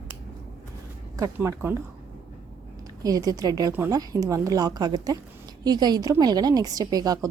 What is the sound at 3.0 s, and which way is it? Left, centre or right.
Speech, centre.